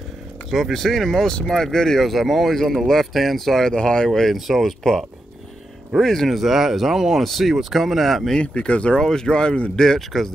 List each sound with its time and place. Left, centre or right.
0.5 s speech: centre
2.0 s speech: centre
3.7 s speech: centre
4.5 s speech: centre
5.9 s speech: centre
6.3 s speech: centre
8.4 s speech: left
9.0 s speech: centre